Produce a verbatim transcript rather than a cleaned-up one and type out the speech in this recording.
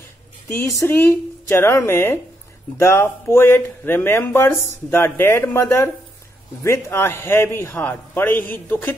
तीसरी चरण में the poet remembers the dead mother with a heavy heart, बड़े ही दुखित।